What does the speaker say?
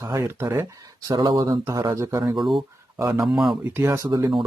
ಸಹ ಇರ್ತಾರೆ. ಸರಳವಾದಂತಹ ರಾಜಕಾರಣಿಗಳು ನಮ್ಮ ಇತಿಹಾಸದಲ್ಲಿ.